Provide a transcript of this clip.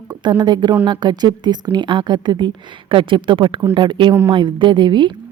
తన దగ్గర ఉన్న కర్చీప్ తీసుకుని ఆ కత్తిది కర్చీప్తో పట్టుకుంటాడు. ఏమమ్మా విద్యాదేవి,